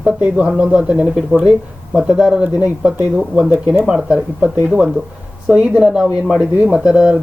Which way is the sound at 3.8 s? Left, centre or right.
Centre.